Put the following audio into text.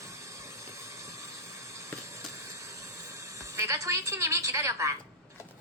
내가 토이 티님이 기다려봐.